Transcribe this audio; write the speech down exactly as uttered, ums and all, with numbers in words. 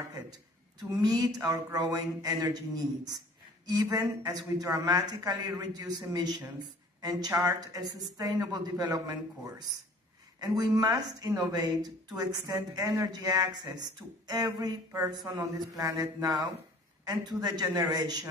To meet our growing energy needs, even as we dramatically reduce emissions and chart a sustainable development course. And we must innovate to extend energy access to every person on this planet now and to the generation.